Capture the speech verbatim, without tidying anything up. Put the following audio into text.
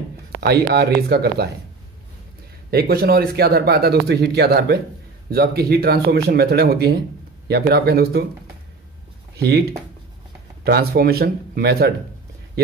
I R raise का करता है। एक क्वेश्चन और इसके आधार पर आता है दोस्तों, हीट के आधार पर, जो आपकी heat transformation method होती हैं, या फिर आप कहें दोस्तों heat transformation method. ये।